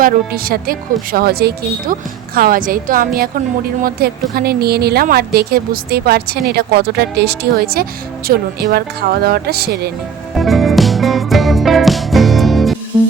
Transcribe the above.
বা রুটির সাথে খুব সহজেই কিন্তু খাওয়া যায়। তো আমি এখন মুড়ির মধ্যে একটুখানি নিয়ে নিলাম, আর দেখে বুঝতেই পারছেন এটা কতটা টেস্টি হয়েছে। চলুন এবার খাওয়া দাওয়াটা সেরে নিই।